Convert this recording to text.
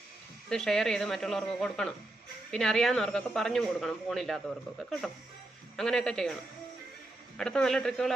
ഇത് ഷെയർ ചെയ്ത് മറ്റുള്ളവർക്ക് കൊടുക്കണം. പിന്നെ അറിയാവുന്നവർക്കൊക്കെ പറഞ്ഞും കൊടുക്കണം, ഫോണില്ലാത്തവർക്കൊക്കെ കേട്ടോ. അങ്ങനെയൊക്കെ ചെയ്യണം. അടുത്ത നല്ല ട്രിക്കുകൾ.